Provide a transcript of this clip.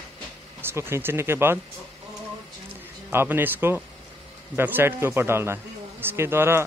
इसको खींचने के बाद आपने इसको वेबसाइट के ऊपर डालना है। इसके द्वारा।